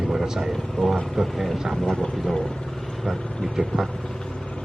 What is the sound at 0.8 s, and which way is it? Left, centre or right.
Speech, centre.